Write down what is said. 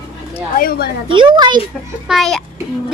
Ayaw ba na to? You like my.